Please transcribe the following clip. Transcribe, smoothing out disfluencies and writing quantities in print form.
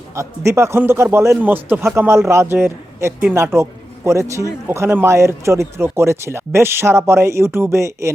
দীপা খন্দকার বলেন, মোস্তফা কামাল রাজের একটি নাটক করেছি, ওখানে মায়ের চরিত্র করেছিলাম। বেশ সাড়া পড়ে ইউটিউবে এ।